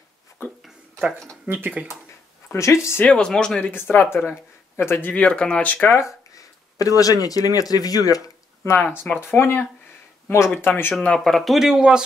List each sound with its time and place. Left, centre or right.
1.5 s speech: centre
2.5 s speech: left
3.1 s speech: centre
3.7 s speech: left
5.1 s speech: centre
5.9 s a sound: left
7.0 s speech: left
8.6 s speech: left
11.0 s speech: centre